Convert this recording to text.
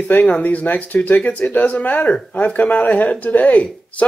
Thing on these next two tickets, it doesn't matter. I've come out ahead today. So.